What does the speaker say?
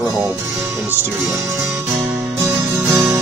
Home in the studio.